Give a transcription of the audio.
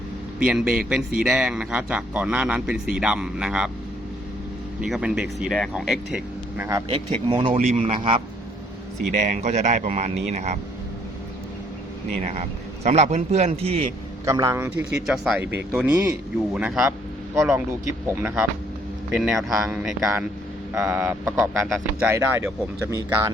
เปลี่ยนเบรกเป็นสีแดงนะครับ จากก่อนหน้านั้นเป็นสีดำนะครับ นี่ก็เป็นเบรกสีแดงของ X-Tech นะครับ X-Tech Monorim นะครับ สีแดงก็จะได้ประมาณนี้นะครับ นี่นะครับสำหรับเพื่อนๆที่กำลังที่คิดจะใส่เบรกตัวนี้อยู่นะครับ ก็ลองดูคลิปผมนะครับ เป็นแนวทางในการ ประกอบการตัดสินใจได้ เดี๋ยวผมจะมีการ